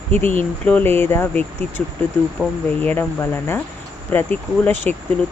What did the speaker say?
ఇది ఇంట్లో లేదా వ్యక్తి చుట్టూ ధూపం వేయడం వలన ప్రతికూల శక్తులు.